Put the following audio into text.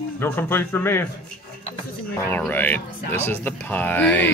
No complaints from me. All right, this is the pie.